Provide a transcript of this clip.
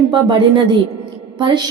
బడినది.